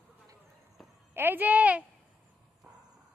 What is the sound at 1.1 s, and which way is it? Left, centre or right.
Speech, right.